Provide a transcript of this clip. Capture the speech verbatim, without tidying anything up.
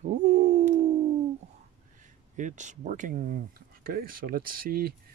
Ooh, it's working. Okay, so let's see.